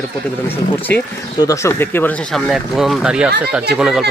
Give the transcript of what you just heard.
প্রতিবেদন শুরু করছি। তো দর্শক দেখতে পাচ্ছেন সামনে এক বোন দাঁড়িয়ে আছে, তার জীবনের গল্প।